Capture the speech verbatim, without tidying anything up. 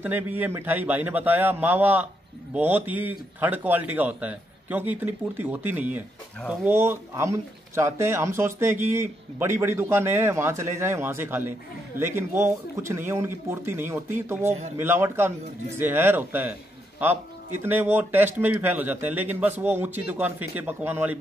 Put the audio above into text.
जितने भी ये मिठाई भाई ने बताया, मावा बहुत ही थर्ड क्वालिटी का होता है, क्योंकि इतनी पूर्ति होती नहीं है। हाँ। तो वो हम चाहते हैं, हम सोचते हैं कि बड़ी बड़ी दुकानें हैं वहाँ चले जाएं, वहाँ से खा लें, लेकिन वो कुछ नहीं है, उनकी पूर्ति नहीं होती, तो वो मिलावट का जहर होता है। आप इतने वो टेस्ट में भी फेल हो जाते हैं, लेकिन बस वो ऊंची दुकान फीके पकवान वाली।